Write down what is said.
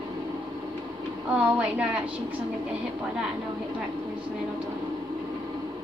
Oh, wait, no, actually, because I'm going to get hit by that and I'll hit backwards and then I'll die.